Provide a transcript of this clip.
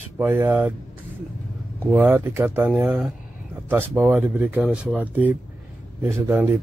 Supaya kuat ikatannya, atas bawah diberikan isolatif. Ini sedang di